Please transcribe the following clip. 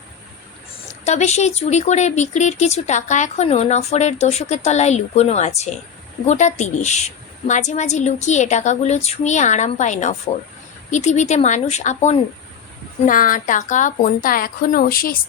তবে সেই চুরি করে বিক্রির কিছু টাকা এখনও নফরের তোষকের তলায় লুকোনো আছে, গোটা 30। মাঝে মাঝে লুকিয়ে টাকাগুলো ছুঁয়ে আরাম পায় নফর। পৃথিবীতে মানুষ আপন না টাকা আপন তা এখনও সে।